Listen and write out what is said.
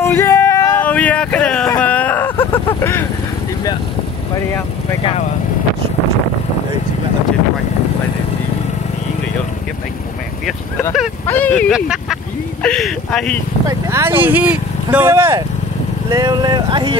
Yeah. Oh yeah, cái đường mà. Đi mẹ. Quay đi em, quay cao à. Đây chính là ở trên quay, quay để tí người yêu tiếp đánh bố mẹ tiếp. Ai. Ai. Đồ. Leo leo ai.